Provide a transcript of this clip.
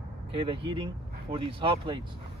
Okay, the heating for these hot plates.